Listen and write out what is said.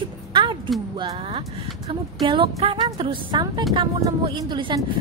A2, kamu belok kanan terus sampai kamu nemuin tulisan.